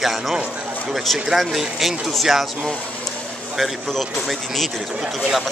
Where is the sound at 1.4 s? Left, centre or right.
Centre.